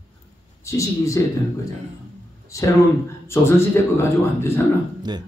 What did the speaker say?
지식이 있어야 되는 거잖아. 새로운 조선시대 거 가지고 안 되잖아. 네.